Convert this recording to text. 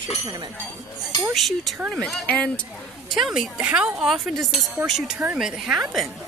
Tournament. Horseshoe tournament. And tell me, how often does this horseshoe tournament happen?